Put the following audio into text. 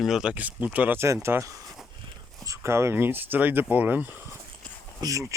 Miał taki z 1,5 centa. Szukałem nic, teraz idę polem. Rzuć.